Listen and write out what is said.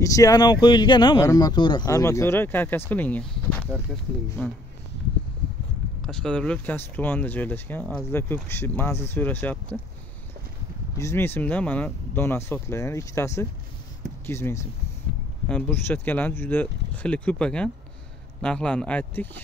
Ichiga anavi qo'yilgan ha. Armatura qo'yilgan. Armatura karkas qilingan. Karkas qilingan. Qashqadaryo viloyati Kasbi tumanida joylashgan. Azizlar, ko'p kishi manzil so'rashyapti. 100 ming so'mdan mana donasi sotiladi, ya'ni ikkitasi 200 ming so'm. Mana burchatkalarni juda xili ko'p ekan. Narxlarni aytdik.